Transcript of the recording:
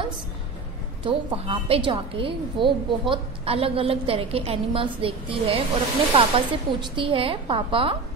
तो वहाँ पे जाके वो बहुत अलग अलग तरह के एनिमल्स देखती है और अपने पापा से पूछती है, पापा।